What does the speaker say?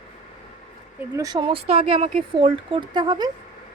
এগুলো সমস্ত আগে আমাকে ফোল্ড করতে হবে।